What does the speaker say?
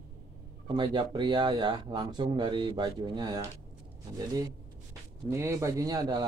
Kemeja pria ya, langsung dari bajunya ya. Nah, jadi ini bajunya adalah